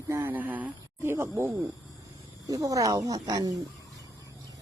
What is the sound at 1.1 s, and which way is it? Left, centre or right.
Speech, right.